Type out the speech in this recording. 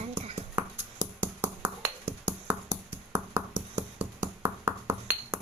ค่ะ